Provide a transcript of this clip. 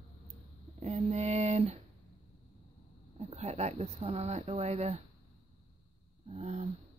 And then I quite like this one. I like the way the